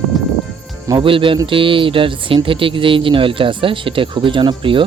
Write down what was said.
Mobil ব্র্যান্ডটি এটার synthetic যে engine অয়েলটা আছে সেটা খুবই জনপ্রিয়।